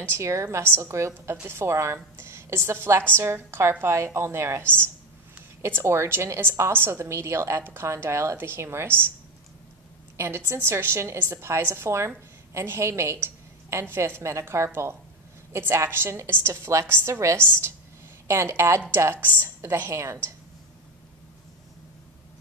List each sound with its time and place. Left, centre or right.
0.1 s a woman's voice: right
10.1 s a woman's voice: right